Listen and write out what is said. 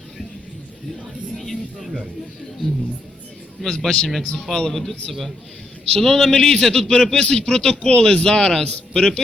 Угу. Ми бачимо, як зухвало ведуть себе. Шановна міліція, тут переписують протоколи зараз.